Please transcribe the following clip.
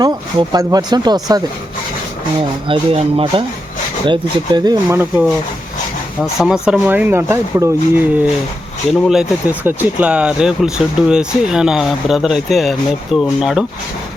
ఓ 10% వస్తుంది. అది అన్నమాట రైతు చెప్పేది. మనకు సంవత్సరం అయిందంట. ఇప్పుడు ఈ ఎనుములు అయితే తీసుకొచ్చి ఇట్లా రేకుల షెడ్డు వేసి ఆయన బ్రదర్ అయితే మేపుతూ ఉన్నాడు.